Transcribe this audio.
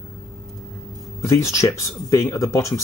These chips being at the bottom